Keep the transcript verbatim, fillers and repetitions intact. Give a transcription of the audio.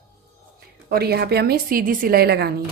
और यहाँ पे हमें सीधी सिलाई लगानी है।